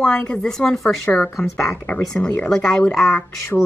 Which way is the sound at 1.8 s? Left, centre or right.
Left.